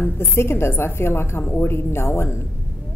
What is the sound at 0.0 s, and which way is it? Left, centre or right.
A woman's voice, left.